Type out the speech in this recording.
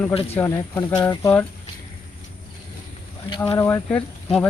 করেছি অনেক, ফোন করার পর আমার ওয়াইফের মোবাইল।